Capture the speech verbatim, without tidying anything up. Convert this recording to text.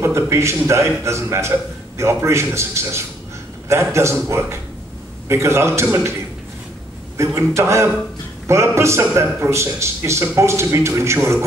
But the patient died, it doesn't matter. The operation is successful. That doesn't work because ultimately the entire purpose of that process is supposed to be to ensure a good